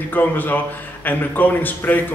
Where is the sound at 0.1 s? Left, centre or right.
Left.